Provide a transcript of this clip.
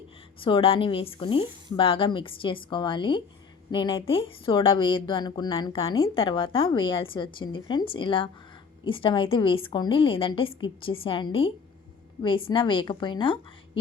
సోడాని వేసుకుని బాగా మిక్స్ చేసుకోవాలి. నేనైతే సోడా వేయొద్దు అనుకున్నాను, కానీ తర్వాత వేయాల్సి వచ్చింది ఫ్రెండ్స్. ఇలా ఇష్టమైతే వేసుకోండి, లేదంటే స్కిప్ చేసేయండి. వేసినా వేయకపోయినా.